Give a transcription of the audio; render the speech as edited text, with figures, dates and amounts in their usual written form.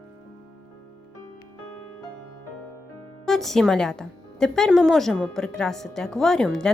Молодці, малята! Тепер ми можемо прикрасити акваріум для